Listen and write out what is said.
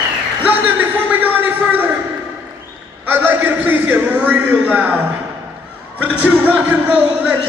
London, before we go any further, I'd like you to please get real loud for the two rock and roll legends.